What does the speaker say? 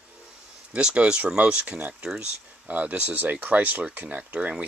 This goes for most connectors. This is a Chrysler connector, and we